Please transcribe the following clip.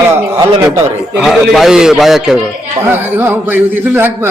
ಹಲ್ಲು ನೆಟ್ಟವ್ರಿ. ಬಾಯಿ ಬಾಯಿ ಹಾಕ್ಯಾರ. ಇದ್ರಲ್ಲಿ ಹಾಕಿ.